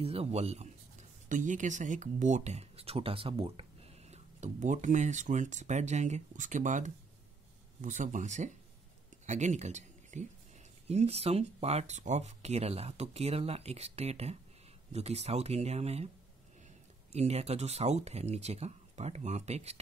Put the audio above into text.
Is a Vallam. तो ये कैसा एक बोट है, छोटा सा बोट। तो बोट में स्टूडेंट्स बैठ जाएंगे, उसके बाद वो सब वहाँ से आगे निकल जाएंगे, ठीक है। In some parts of Kerala, तो केरला एक स्टेट है जो कि साउथ इंडिया में है। इंडिया का जो साउथ है नीचे का पार्ट, वहाँ पे एक स्टेट।